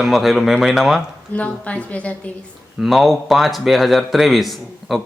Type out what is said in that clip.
જન્મ થયેલો મે મહિનામાં? 9/5/2023. 9/5/2023.